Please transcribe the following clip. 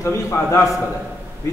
Kamî xwe edas bide.